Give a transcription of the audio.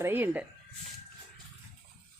ഉണ്ട്.